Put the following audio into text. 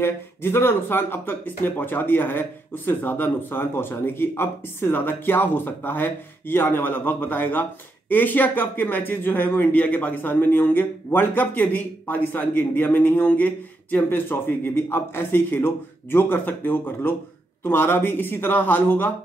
है। जितना नुकसान अब तक इसने पहुंचा दिया है उससे ज्यादा नुकसान पहुंचाने की अब इससे ज्यादा क्या हो सकता है, ये आने वाला वक्त बताएगा। एशिया कप के मैचेस जो है वो इंडिया के पाकिस्तान में नहीं होंगे, वर्ल्ड कप के भी पाकिस्तान के इंडिया में नहीं होंगे, चैंपियंस ट्रॉफी के भी। अब ऐसे ही खेलो, जो कर सकते हो कर लो, तुम्हारा भी इसी तरह हाल होगा।